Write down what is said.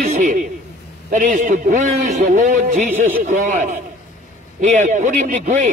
Him, that is, to bruise the Lord Jesus Christ. He hath put him to grief.